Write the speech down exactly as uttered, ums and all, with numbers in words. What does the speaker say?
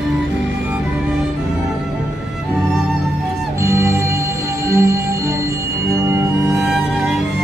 (no speech)